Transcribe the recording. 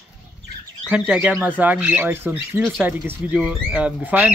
Könnt ja gerne mal sagen, wie euch so ein vielseitiges Video gefallen.